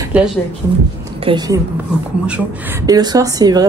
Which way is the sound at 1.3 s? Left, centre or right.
Centre.